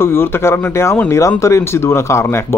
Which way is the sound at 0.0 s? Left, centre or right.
Left.